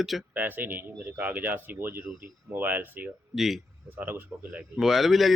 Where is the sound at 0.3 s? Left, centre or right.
Right.